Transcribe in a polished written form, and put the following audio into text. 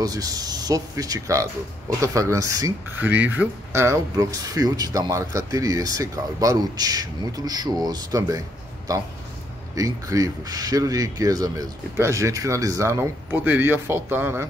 E sofisticado. Outra fragrância incrível é o Brooksfield, da marca Atelier Segal e Baruch. Muito luxuoso também, tá? Incrível, cheiro de riqueza mesmo. E pra gente finalizar, não poderia faltar, né?